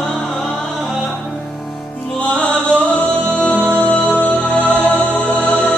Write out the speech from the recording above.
Mlado.